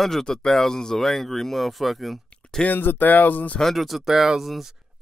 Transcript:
Hundreds of thousands of angry motherfucking, tens of thousands, hundreds of thousands.